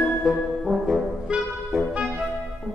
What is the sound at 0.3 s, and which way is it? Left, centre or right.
Brass instrument, centre.